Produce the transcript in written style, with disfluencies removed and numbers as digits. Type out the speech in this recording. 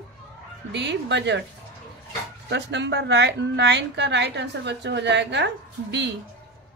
D budget. प्रश्न number 9 का right answer बच्चों हो जाएगा बी।